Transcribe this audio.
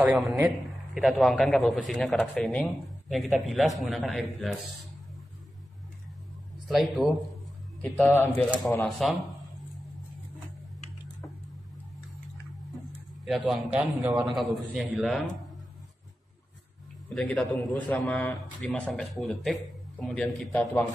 5 menit, kita tuangkan karbol fuksinnya ke rak staining dan kita bilas menggunakan air bilas. Setelah itu, kita ambil alkohol asam, kita tuangkan hingga warna karbol fuksinnya hilang. Kemudian kita tunggu selama 5-10 detik, kemudian kita tuangkan.